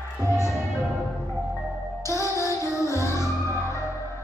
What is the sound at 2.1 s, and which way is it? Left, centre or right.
Music, left.